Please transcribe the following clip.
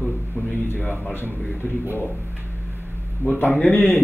분명히 제가 말씀을 그렇게 드리고, 뭐 당연히.